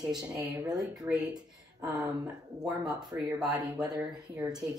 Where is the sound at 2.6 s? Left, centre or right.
Centre.